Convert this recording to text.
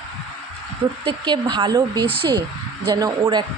প্রত্যেককে ভালোবেসে যেন ওর।